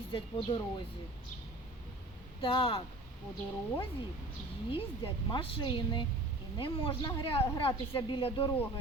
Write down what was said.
Їздять по дорозі? Так, по дорозі їздять машини, і не можна гратися біля дороги.